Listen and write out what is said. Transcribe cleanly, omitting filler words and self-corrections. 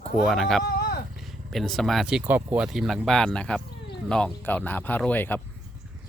ครัวนะครับ เป็นสมาชิกครอบครัวทีมหลังบ้านนะครับน้องเก่าหนาผ้ารวยครับ